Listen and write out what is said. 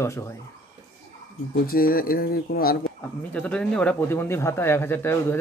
অসহায়। বলছি এরা কি কোনো আর আমি যতটা জানি ওরা প্রতিবন্ধী ভাতা 1000 টাকা 2000।